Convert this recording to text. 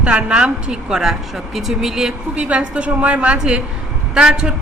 তার নাম ঠিক করা, সবকিছু মিলিয়ে খুবই ব্যস্ত সময়ের মাঝে তার ছোট্ট।